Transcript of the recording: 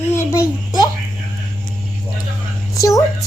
बहिते.